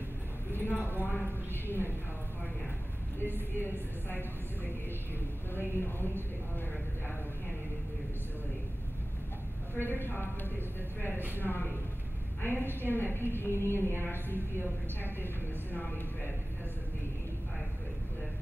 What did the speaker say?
We do not want a Fukushima in California. This is a site-specific issue relating only to the owner of the Dabo Canyon nuclear facility. A further topic is the threat of tsunami. I understand that PG&E and the NRC feel protected from the tsunami threat because of the 85-foot cliff.